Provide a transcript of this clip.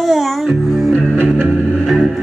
Storm.